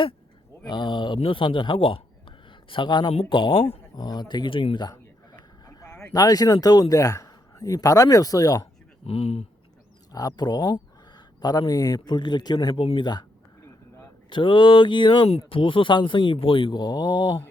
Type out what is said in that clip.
음료수 한잔 하고 사과 하나 먹고 대기 중입니다. 날씨는 더운데 이 바람이 없어요. 앞으로 바람이 불기를 기원해 봅니다. 저기는 부소산성이 보이고.